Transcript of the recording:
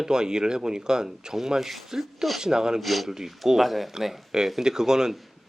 동안 일을 해보니까 정말 쓸데없이 나가는 비용들도 있고. 맞아요. 네. 예, 근데 그거는.